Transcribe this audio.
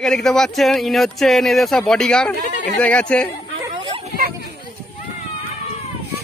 দেখতে পাচ্ছেন ইনি হচ্ছেন এদের সব বডিগার্ড এসে গেছে।